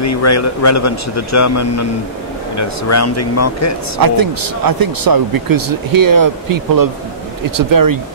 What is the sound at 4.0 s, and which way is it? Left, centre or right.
Speech, right.